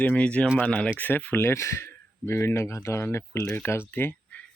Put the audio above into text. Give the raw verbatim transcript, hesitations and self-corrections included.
Museum বানা রাখছে ফুলের, বিভিন্ন ধরনের ফুলের গাছ দিয়ে।